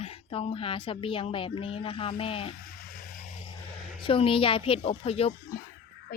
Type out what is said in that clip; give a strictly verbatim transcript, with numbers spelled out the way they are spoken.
ต้องมาหาเสบียงแบบนี้นะคะแม่ ช่วงนี้ยายเพชรอพยพ ไป